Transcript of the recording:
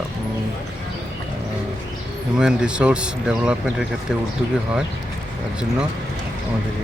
Human resource ডেভেলপমেন্টের ক্ষেত্রে উদ্যোগী হয়, তার জন্য আমাদের।